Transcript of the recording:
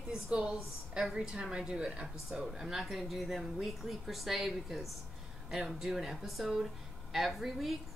These goals every time I do an episode. I'm not going to do them weekly per se because I don't do an episode every week.